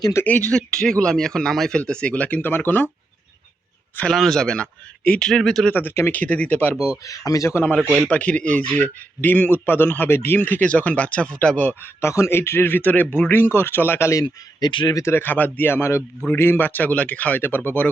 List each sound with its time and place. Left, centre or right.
0.2 s speech: left
0.5 s speech: centre
1.8 s a man's voice: centre
4.1 s speech: centre
5.7 s speech: left
6.1 s a man's voice: left
6.7 s speech: centre
7.0 s speech: left
8.1 s a man's voice: centre
11.9 s speech: left
14.6 s speech: left
15.0 s speech: left
16.3 s a man's voice: left